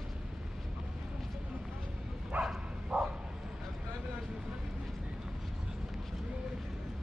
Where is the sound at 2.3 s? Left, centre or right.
Right.